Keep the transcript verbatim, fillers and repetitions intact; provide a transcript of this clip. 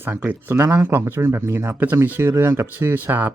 ษาอังกฤษ ส่วนด้านล่างกล่องก็จะเป็นแบบนี้นะครับ ก็จะมีชื่อเรื่องกับชื่อชา